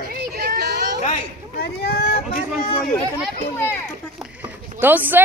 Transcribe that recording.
There you go. Right. Oh, this one's for you. I cannot call it. Go, sir.